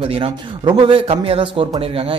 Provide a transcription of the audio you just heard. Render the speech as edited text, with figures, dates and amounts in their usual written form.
பார்த்தீங்கன்னா ரொம்பவே கம்மியாக தான் ஸ்கோர் பண்ணியிருக்காங்க.